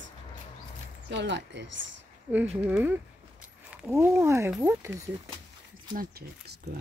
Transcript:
You'll like this. Mm-hmm. Oh, what is it? It's magic.